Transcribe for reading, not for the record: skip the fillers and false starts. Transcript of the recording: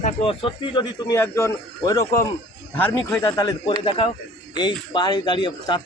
থাকো, সত্যি যদি তুমি একজন ওইরকম ধার্মিক হয়ে যাও তাহলে করে দেখাও। এই পাহাড়ে দাঁড়িয়ে।